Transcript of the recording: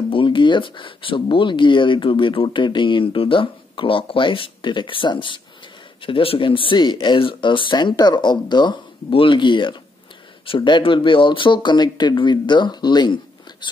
Bull gears. So bull gear, it will be rotating into the clockwise directions. So just you can see as a center of the bull gear. So that will be also connected with the link.